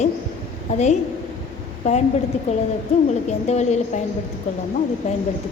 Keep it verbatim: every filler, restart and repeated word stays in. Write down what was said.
அதை பயன்படுத்தி கொள்வதற்கு உங்களுக்கு எந்த வழியில் பயன்படுத்தி கொள்ளலாமோ அதை பயன்படுத்தி.